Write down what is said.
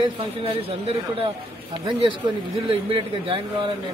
Functionaries అందరూ కూడా అర్థం చేసుకొని విధుల్లో ఇమ్మీడియట్ గా జాయిన్ కావాలని.